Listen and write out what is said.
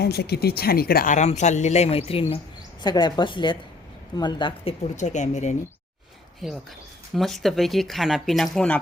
यांचा किती छान इकडं आराम चाललेला आहे मैत्रिणींनो. सगळ्या बसल्यात. तुम्हाला दाखवते पुढच्या कॅमेऱ्याने. हे बघा, मस्तपैकी खानापिना होऊन.